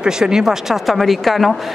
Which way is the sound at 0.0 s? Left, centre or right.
Centre.